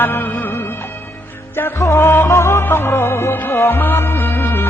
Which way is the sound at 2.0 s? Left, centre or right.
Left.